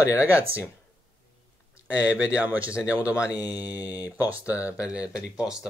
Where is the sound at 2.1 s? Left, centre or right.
Right.